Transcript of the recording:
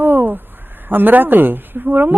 Miracle. ரொம்ப.